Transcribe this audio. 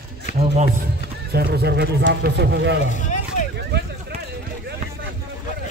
Vamos, Cerros organizando su jugada.